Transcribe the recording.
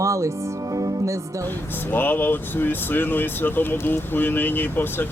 Не здались. Слава Отцю і Сину, і Святому Духу, і нині, і повсякчас.